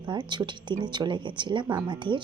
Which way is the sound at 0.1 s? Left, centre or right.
Centre.